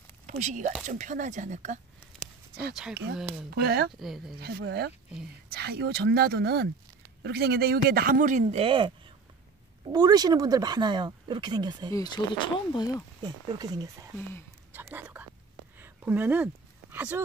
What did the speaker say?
보시기가 좀 편하지 않을까? 자, 잘 보여요. 보여요? 네네네. 잘 보여요? 네. 자, 요 점나도는 이렇게 생겼는데 이게 나물인데 모르시는 분들 많아요. 이렇게 생겼어요. 예, 저도 처음 봐요. 예, 이렇게 생겼어요. 예. 점나도가 보면은 아주.